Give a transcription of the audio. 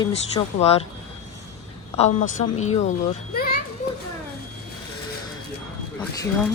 Çok var. Almasam iyi olur. Bakıyorum.